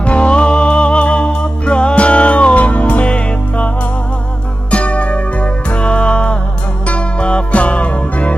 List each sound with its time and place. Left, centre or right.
0.0 s music: left